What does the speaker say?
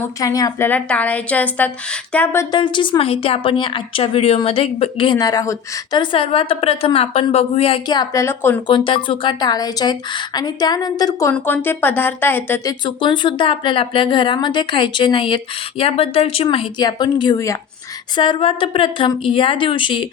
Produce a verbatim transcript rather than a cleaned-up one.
प्रामुख्याने आपल्याला टाळायच्या असतात, त्याबद्दलचीच माहिती आपण या आजच्या व्हिडिओमध्ये घेणार आहोत. तर सर्वात प्रथम आपण बघूया की आपल्याला कोणकोणत्या चुका टाळायच्या आहेत आणि त्यानंतर कोणकोणते पदार्थ आहेत तर ते चुकूनसुद्धा आपल्याला आपल्या घरामध्ये खायचे नाही आहेत, याबद्दलची माहिती आपण घेऊया. सर्वात प्रथम या दिवशी.